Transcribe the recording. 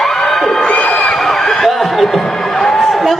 ไอ้ต แล้ว